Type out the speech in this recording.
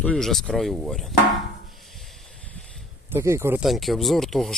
Той уже з краю варен. Такий коротенький обзор того,